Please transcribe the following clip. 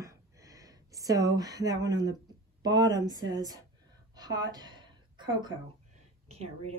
So that one on the bottom says hot cocoa. Can't read it.